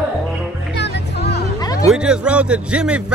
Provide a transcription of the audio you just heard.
We just rode the Jimmy.